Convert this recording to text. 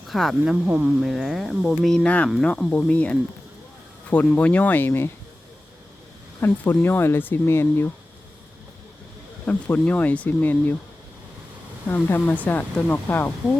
ขามน้ำห่มนี่แหละบ่มีน้ำเนาะบ่มีอัน ฝนบ่ย่อยแหม คันฝนย่อยแล้วสิแม่นอยู่ คันฝนย่อยสิแม่นอยู่ น้ำธรรมชาติต้นมะพร้าวพู